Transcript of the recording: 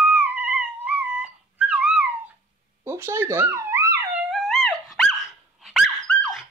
Well, say then.